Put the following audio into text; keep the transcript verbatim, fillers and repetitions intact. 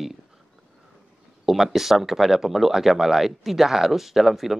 Umat Islam kepada pemeluk agama lain tidak harus dalam film.